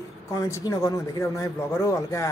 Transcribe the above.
Comment चाहिँ किन गर्नु भन्दाखेरि अब नयाँ भ्लगर हो, हल्का।